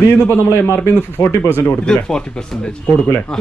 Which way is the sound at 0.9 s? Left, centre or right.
Left.